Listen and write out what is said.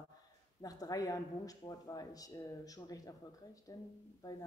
Nach 3 Jahren Bogensport war ich schon recht erfolgreich, denn bei einer